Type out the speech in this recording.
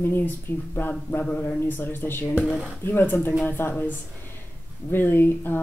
Rob wrote our newsletters this year, and he wrote something that I thought was really.